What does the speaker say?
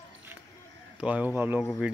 तो I hope आप लोगों को वीडियो।